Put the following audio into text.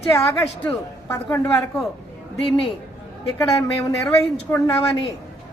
August 11 వరకు దీన్ని ఇక్కడ మేము నిర్వహించుకుంటున్నామని.